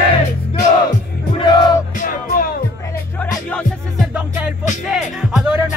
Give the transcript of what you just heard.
3, 2, 1, tiempo. Siempre le llora a Dios, ese es el don que él posee. Adora una